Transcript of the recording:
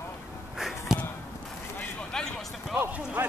Now you got to step it up.